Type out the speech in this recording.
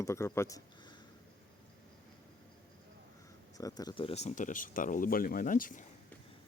Прикарпаття. Це територія санаторія Шахтар, волейбольний майданчик.